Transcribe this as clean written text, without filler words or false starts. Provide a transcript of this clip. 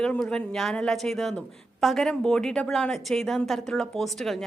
മുഴുവൻ ഞാനല്ല ചെയ്തതെന്നും പകരം ബോഡി ഡബിളാണ് ചെയ്തതെന്ന തരത്തിലുള്ള പോസ്റ്റുകൾ.